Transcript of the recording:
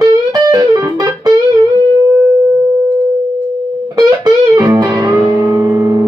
(no speech)